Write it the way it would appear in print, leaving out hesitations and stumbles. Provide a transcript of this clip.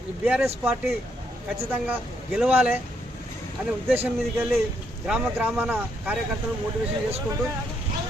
ఈ BRS party ఖచ్చితంగా గెలవాలి అనే ఉద్దేశం మీదకి వెళ్ళి గ్రామ గ్రామాన కార్యకర్తలను మోటివేషన్ చేసుకుంటూ.